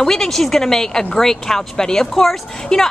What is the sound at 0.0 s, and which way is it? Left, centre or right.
Speech, centre.